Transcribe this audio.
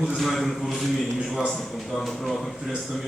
Буде знайдено порозуміння між власником даного приватного підприємства.